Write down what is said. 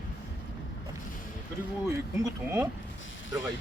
그리고 이 공구통 들어가.